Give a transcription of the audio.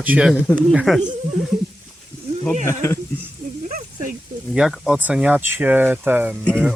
Jak oceniacie ten